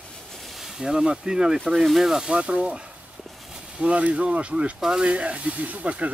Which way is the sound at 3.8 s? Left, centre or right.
Right.